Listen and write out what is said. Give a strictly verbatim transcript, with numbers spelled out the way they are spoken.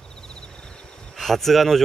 発芽の